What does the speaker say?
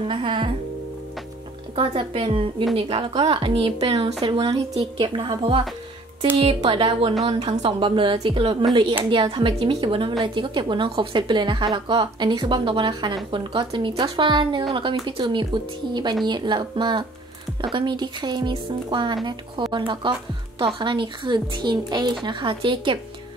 นะคะ ก็จะเป็น unit แล้ว แล้วก็อันนี้เป็นเซตเวอร์นอนที่จีเก็บนะคะ เพราะว่าจีเปิดได้เวอร์นอนทั้งสองบัมเลยแล้วจีก็เลยมันเหลืออีกอันเดียวทำไมจีไม่เก็บเวอร์นอนไปเลยจีก็เก็บเวอร์นอนครบเซตไปเลยนะคะ แล้วก็อันนี้คือบัมต่อไปนะคะนะทุกคนก็จะมีจอชวานึงแล้วก็มีพี่จูมีอุทีใบนี้ love มาก แล้วก็มีดีเคมีซึงกวานนะทุกคน แล้วก็ต่อข้างในนี้คือ Teen Age นะคะจีเก็บ